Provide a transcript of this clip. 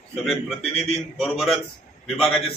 सगळे प्रतिनिधींबरोबरच विभागाचे.